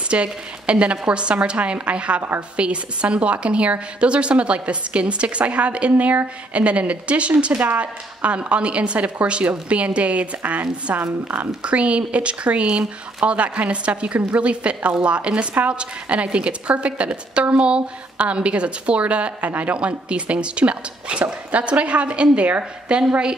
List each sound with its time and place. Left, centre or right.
0.1 s a woman's voice: right